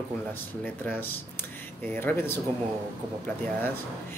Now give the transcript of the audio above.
Con las letras realmente son como plateadas.